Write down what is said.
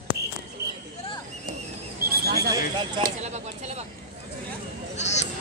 चल चल.